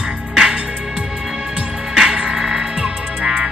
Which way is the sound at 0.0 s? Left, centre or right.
Centre.